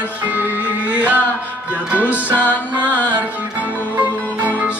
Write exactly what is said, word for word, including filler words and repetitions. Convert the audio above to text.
Αναρχία για τους αναρχικούς.